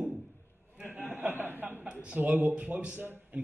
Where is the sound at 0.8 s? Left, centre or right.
Right.